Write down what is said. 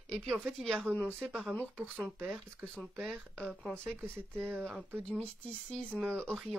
Et puis en fait, il y a renoncé par amour pour son père, parce que son père pensait que c'était un peu du mysticisme oriental.